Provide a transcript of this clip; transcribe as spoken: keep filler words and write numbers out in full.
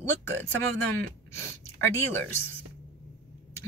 Look good. Some of them are dealers.